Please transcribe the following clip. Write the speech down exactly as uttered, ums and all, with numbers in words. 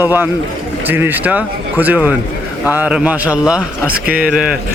মূল্যবান জিনিসটা খুঁজে পাবেন। আর মাশাল্লাহ, আজকের।